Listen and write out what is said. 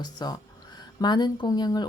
많은 공양을.